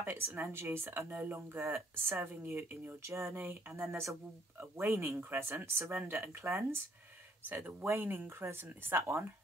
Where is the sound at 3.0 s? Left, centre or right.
Right.